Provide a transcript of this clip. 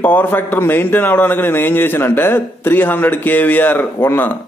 Power factor maintain అవడానికి నేను ఏం చేశానంటే 300 kVAR ఉన్న